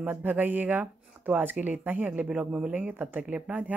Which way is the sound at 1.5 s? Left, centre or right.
Right.